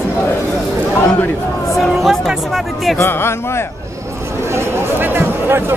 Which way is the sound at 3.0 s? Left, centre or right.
Left.